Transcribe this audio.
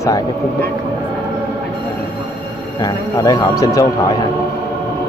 Xài cái Facebook. À, để họ xin số điện thoại ha.